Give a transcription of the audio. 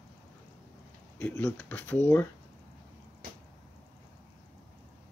it looked before.